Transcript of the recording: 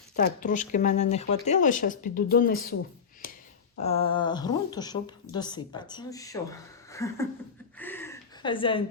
Так, трошки мене не хватило, зараз піду донесу ґрунту, щоб досипати. Ну що, хазяїн.